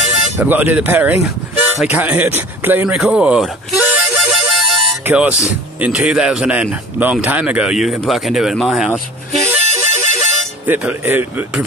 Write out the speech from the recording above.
I've got to do the pairing. I can't hit play and record. Because in 2000 and long time ago, you can fucking do it in my house. It